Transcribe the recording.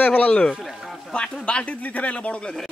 ফলালো। বালতি দিতে হবে বড়গুলো ধরে।